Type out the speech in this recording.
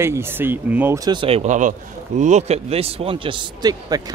KEC Motors. Hey, we'll have a look at this one. Just stick the